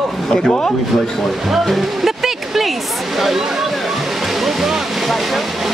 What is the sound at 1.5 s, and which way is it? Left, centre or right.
Music, centre.